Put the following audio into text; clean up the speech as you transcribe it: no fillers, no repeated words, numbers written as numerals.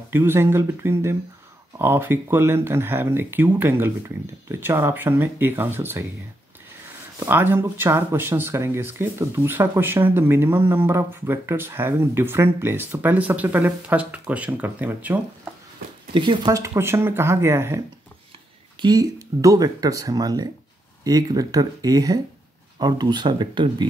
Obtuse angle between them, of equal length and have an acute angle between them. तो चार option में एक answer सही है। तो आज हम लोग चार क्वेश्चंस करेंगे इसके। तो दूसरा क्वेश्चन है the minimum number of vectors having different place. तो पहले सबसे पहले फर्स्ट क्वेश्चन करते हैं बच्चों। देखिए फर्स्ट क्वेश्चन में कहा गया है कि दो वेक्टर्स हैं, मान लें एक वेक्टर ए है और दूसरा वेक्टर बी।